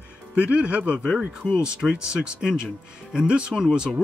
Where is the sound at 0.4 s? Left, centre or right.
Right.